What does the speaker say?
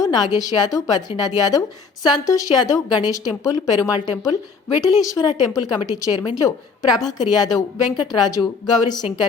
Nagesh Yadav, Badrinath Yadav, Santosh Yadav, Ganesh temple, Perumal temple, Vithaleshwara temple committee చైర్మన్లు ప్రభాకర్ యాదవ్, వెంకట్రాజు, గౌరీశంకర్.